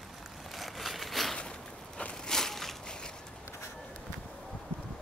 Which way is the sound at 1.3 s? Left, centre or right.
Left.